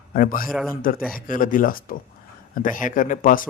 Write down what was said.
आणि बाहेर आल्यानंतर त्या हॅकरला दिला असतो आणि त्या हॅकरने पासवर्ड.